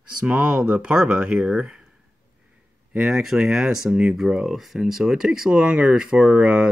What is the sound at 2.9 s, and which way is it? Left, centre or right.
Speech, centre.